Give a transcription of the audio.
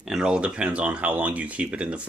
And it all depends on how long you keep it in the